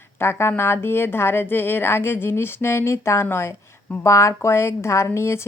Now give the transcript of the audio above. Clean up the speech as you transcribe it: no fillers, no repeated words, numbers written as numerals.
টাকা না দিয়ে ধারে যে এর আগে জিনিস নেয়নি তা নয়, বার কয়েক ধার নিয়েছে।